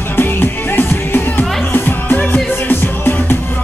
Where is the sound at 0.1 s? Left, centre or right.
Left.